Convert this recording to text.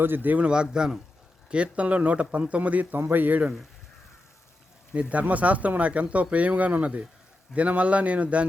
రోజు దేవుని వాగ్దానం కీర్తనలో 119:97 అండి. నీ ధర్మశాస్త్రము నాకెంతో ప్రియముగానున్నది, దినమల్లా నేను దాన్ని.